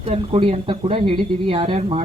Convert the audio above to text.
ತಂದ್ಕೊಡಿ ಅಂತ ಕೂಡ ಹೇಳಿದೀವಿ ಯಾರ್ಯಾರು.